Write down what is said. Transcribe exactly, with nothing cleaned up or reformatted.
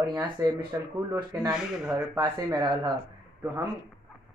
और यहाँ से मिस्टर कूल दोस्त के नानी के घर पासे में रहल ह। तो हम।